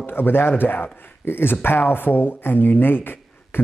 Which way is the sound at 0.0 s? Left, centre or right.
Left.